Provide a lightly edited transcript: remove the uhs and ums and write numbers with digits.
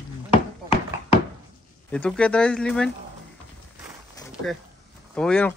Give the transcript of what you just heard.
¿Y tú qué traes, Limen? ¿Qué? ¿Todo bien?